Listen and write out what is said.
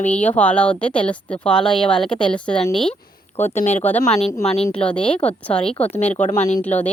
Video follow అవుతే తెలుస్తుంది, follow అయ్యే వాళ్ళకి తెలుస్తుందండి. కొత్తిమీర కూడా మన ఇంట్లోదే, సారీ కొత్తిమీర కూడా మన ఇంట్లోదే.